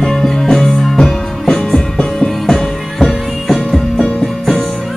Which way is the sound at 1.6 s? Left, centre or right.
Centre.